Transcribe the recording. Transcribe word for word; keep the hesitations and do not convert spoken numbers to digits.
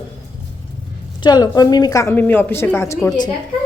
চলো, ওই মিমি মিমি অফিসে কাজ করছে।